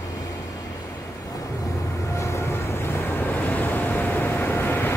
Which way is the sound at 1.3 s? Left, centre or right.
Left.